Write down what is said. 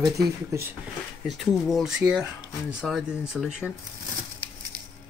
Because there's two walls here inside the insulation.